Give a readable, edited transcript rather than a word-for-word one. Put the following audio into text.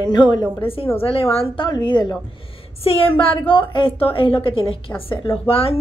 No, el hombre si no se levanta, olvídelo. Sin embargo, esto es lo que tienes que hacer. Los baños.